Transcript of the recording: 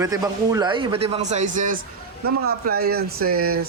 Iba't ibang kulay, iba't ibang sizes ng mga appliances.